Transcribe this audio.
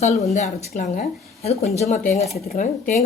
மசால் வந்து அரைச்சிக்கலாங்க. அது கொஞ்சமாக தேங்காய் சேர்த்துக்கிறேன். தேங்காய்.